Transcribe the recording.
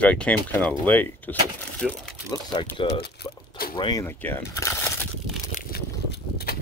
I came kind of late because it looks like to rain again.